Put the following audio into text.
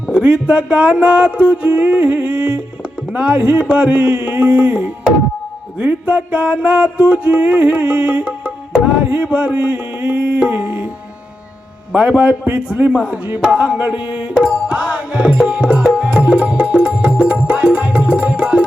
रीत काना तुझी नाही बरी, रीत काना तुझी नाही बरी, बाय बाय पिचली माझी बांगडी. बांगडी बांगडी, बाय बाय.